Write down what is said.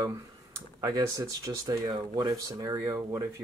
I guess it's just a what if scenario. What if you